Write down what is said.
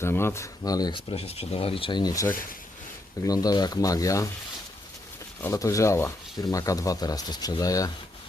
Temat. Na AliExpressie sprzedawali czajniczek. Wyglądał jak magia, ale to działa. Firma K2 teraz to sprzedaje.